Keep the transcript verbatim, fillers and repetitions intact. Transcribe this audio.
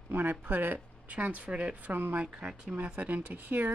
When I put it, transferred it from my Kratky method into here.